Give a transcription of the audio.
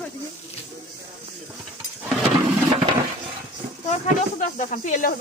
তোর খালি ওষুধ আছে দেখান, তুই এলে।